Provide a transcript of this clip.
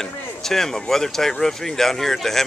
Tim of WeatherTight Roofing down here at the